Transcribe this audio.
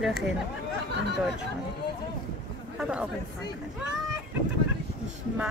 In Deutschland, aber auch in Frankreich. Ich mag.